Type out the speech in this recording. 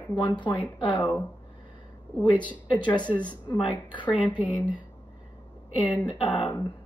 1.0, which addresses my cramping in